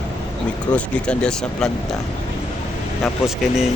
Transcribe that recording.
Mi cross gikan diya sa planta. Tapos kini.